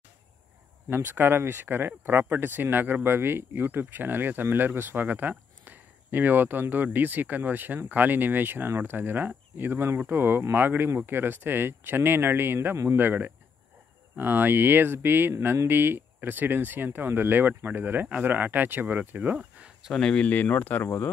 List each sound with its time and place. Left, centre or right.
0.8 s speech: right
3.5 s speech: right
20.0 s speech: centre
20.2 s speech: left
20.8 s speech: left